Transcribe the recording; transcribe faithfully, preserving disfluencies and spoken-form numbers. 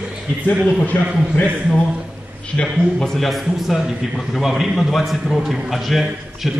І це було початком хресного шляху Василя Стуса, який протривав рівно двадцять років, адже